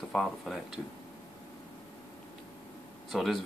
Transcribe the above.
The Father for that too. So this